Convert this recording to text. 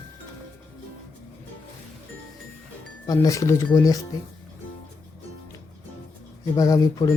50 किलोची गोणी असते. हे बघा, मी फोडून.